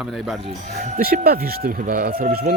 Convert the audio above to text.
Najbardziej. Ty się bawisz tym chyba, co robisz, bo